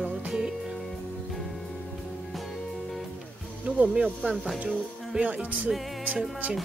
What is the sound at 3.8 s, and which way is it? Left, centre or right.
Speech, right.